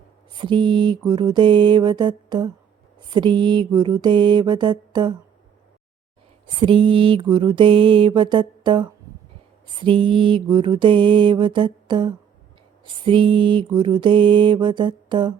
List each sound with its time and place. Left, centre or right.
0.3 s mantra: centre
6.6 s mantra: centre